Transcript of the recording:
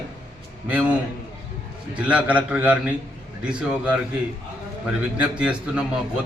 మేము జిల్లా కలెక్టర్ గారిని, DCO గారికి మరి విజ్ఞప్తి చేస్తున్నాం. మా.